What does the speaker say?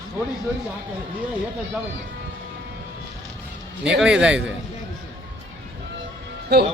નીકળી જાય છે.